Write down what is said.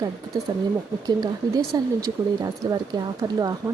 అద్భుత సమయము. ముఖ్యంగా విదేశాల నుంచి కూడా ఈ రాశుల వారికి ఆఫర్లు, ఆహ్వానం.